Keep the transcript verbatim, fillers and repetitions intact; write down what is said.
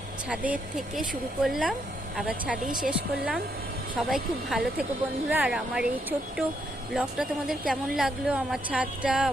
ছাদের থেকে শুরু করলাম, আবার ছাদেই শেষ করলাম। সবাই খুব ভালো থেকো বন্ধুরা। আর আমার এই ছোট্ট ব্লগটা তোমাদের কেমন লাগলো, আমার ছাদটা।